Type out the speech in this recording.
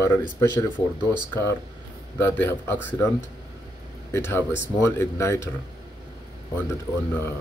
Especially for those cars that they have accident, it have a small igniter on the